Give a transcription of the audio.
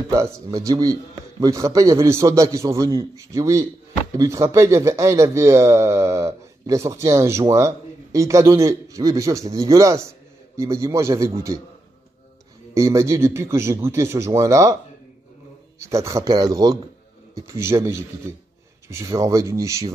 Place. Il m'a dit oui. Mais tu te rappelles, il y avait les soldats qui sont venus. Je dis oui. Et puis tu te rappelles, il y avait un, il a sorti un joint et il te l'a donné. Je dis oui, bien sûr, c'était dégueulasse. Il m'a dit, moi, j'avais goûté. Et il m'a dit, depuis que j'ai goûté ce joint-là, j'étais attrapé à la drogue et plus jamais j'ai quitté. Je me suis fait renvoyer d'une yeshiva.